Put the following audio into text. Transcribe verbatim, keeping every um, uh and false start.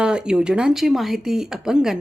योजनांची माहिती अपंगांना.